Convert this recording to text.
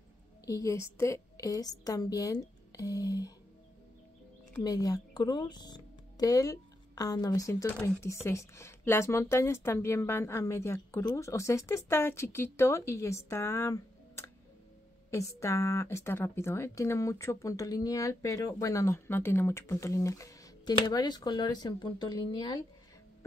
Y este es también media cruz del a 926. Las montañas también van a media cruz. O sea, este está chiquito y está rápido, ¿eh? Tiene mucho punto lineal, pero bueno, no tiene mucho punto lineal. Tiene varios colores en punto lineal.